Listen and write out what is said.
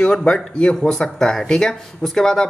But ये हो सकता है, ठीक है। उसके बाद आप